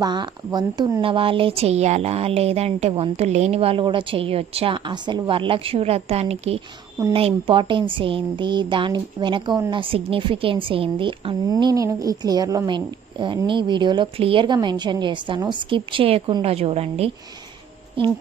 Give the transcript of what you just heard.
వంతు ఉన్న వాళ్ళే చెయ్యాలా, లేదంటే వంతు లేని వాళ్ళు కూడా చెయ్యొచ్చా, అసలు వరలక్ష్మి వ్రతానికి ఉన్న ఇంపార్టెన్స్ ఏంది, దాని వెనక ఉన్న సిగ్నిఫికెన్స్ ఏంది, అన్నీ నేను ఈ అన్ని వీడియోలో క్లియర్గా మెన్షన్ చేస్తాను. స్కిప్ చేయకుండా చూడండి.